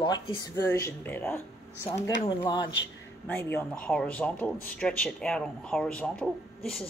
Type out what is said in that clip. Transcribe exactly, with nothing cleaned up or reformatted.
Like this version better, so I'm going to enlarge maybe on the horizontal and stretch it out on the horizontal. This is